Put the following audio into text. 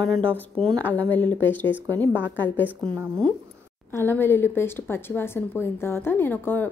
1.5 spoon అల్లం వెల్లుల్లి paste వేసుకొని బాగా కలిపేసుకున్నాము. అల్లం వెల్లుల్లి పేస్ట్ పచ్చివాసన పోయిన తర్వాత నేను ఒక